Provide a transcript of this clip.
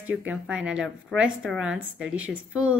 You can find a lot of restaurants, delicious food.